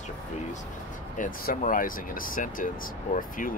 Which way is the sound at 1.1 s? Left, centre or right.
Left.